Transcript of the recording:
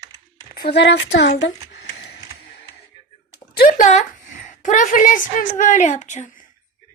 Fotoğraf da aldım. Dur lan. Profil resmimi böyle yapacağım.